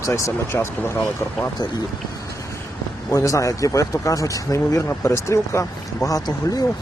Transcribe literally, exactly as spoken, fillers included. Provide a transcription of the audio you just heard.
Цей саме час, коли грали Карпати, і ой, не знаю, типу, як то кажуть, неймовірна перестрілка, багато голів.